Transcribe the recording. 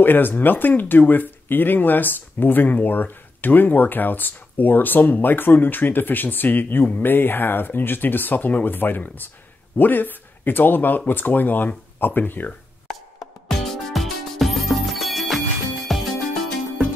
It has nothing to do with eating less, moving more, doing workouts, or some micronutrient deficiency you may have and you just need to supplement with vitamins. What if it's all about what's going on up in here?